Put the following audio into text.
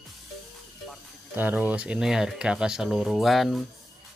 Terus ini harga keseluruhan.